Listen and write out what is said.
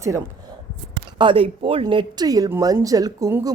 அதைப்போல் நெற்றியில் மஞ்சள் குங்குமம்.